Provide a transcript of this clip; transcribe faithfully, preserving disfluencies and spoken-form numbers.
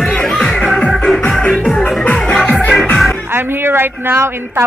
I'm here right now in